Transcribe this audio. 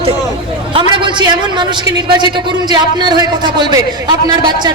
আমরা বলছি এমন মানুষকে নির্বাচিত করুন যে আপনার হয়ে কথা বলবে, আপনার বাচ্চার।